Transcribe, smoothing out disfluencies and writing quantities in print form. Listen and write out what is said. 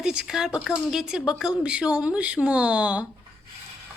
Hadi çıkar bakalım, getir bakalım, bir şey olmuş mu?